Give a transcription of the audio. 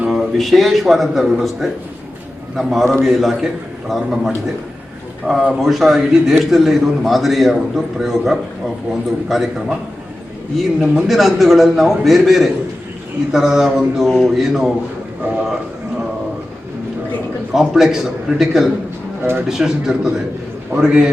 ವಿಶೇಷವಾದಂಥ ವ್ಯವಸ್ಥೆ ನಮ್ಮ ಆರೋಗ್ಯ ಇಲಾಖೆ ಪ್ರಾರಂಭ ಮಾಡಿದೆ. ಬಹುಶಃ ಇಡೀ ದೇಶದಲ್ಲೇ ಇದೊಂದು ಮಾದರಿಯ ಒಂದು ಪ್ರಯೋಗ, ಒಂದು ಕಾರ್ಯಕ್ರಮ. ಈ ಮುಂದಿನ ಹಂತಗಳಲ್ಲಿ ನಾವು ಬೇರೆ ಬೇರೆ ಈ ಥರದ ಒಂದು ಏನು complex critical decisions ಇರ್ತದೆ ಅವರಿಗೆ.